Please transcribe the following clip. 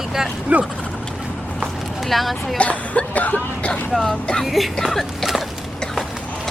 Lo! Kailangan sa'yo. Gagi.